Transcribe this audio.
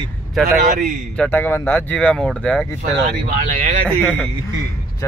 चटक चटक बंदा जीवा मोड़ दिया कितने फरारी बाहर लगेगा जी।